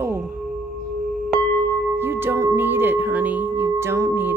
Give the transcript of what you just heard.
You don't need it, honey. You don't need